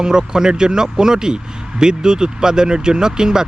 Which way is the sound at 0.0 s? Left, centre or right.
Right.